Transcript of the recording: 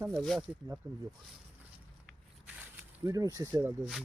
İnsanlar rahatsız etmeye hakkınız yok. Duydunuz sesi herhalde.